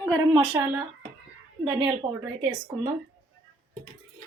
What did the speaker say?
గరం మసాలా, ధనియాల పౌడర్ అయితే వేసుకుందాం.